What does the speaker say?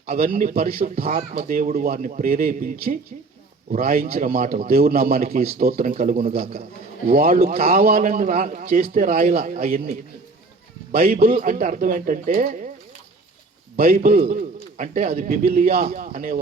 అవన్నీ పరిశుద్ధాత్మ దేవుడు వారిని ప్రేరేపించి వ్రాయించిన మాటలు. దేవుని నామానికి స్తోత్రం కలుగునుగాక. వాళ్ళు కావాలని చేస్తే రాయలా అవన్నీ. బైబుల్ అంటే అర్థం ఏంటంటే, బైబుల్ అంటే అది బిబిలియా అనే.